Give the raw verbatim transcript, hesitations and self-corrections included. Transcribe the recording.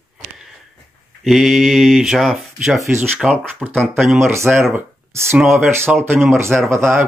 E já, já fiz os cálculos, portanto tenho uma reserva, se não houver sol tenho uma reserva de água.